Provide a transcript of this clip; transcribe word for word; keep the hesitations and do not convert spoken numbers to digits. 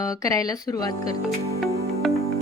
करायला सुरुवात करतो.